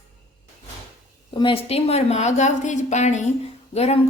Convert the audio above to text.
તો મેં સ્ટીમરમાં અગાઉથી જ પાણી ગરમ.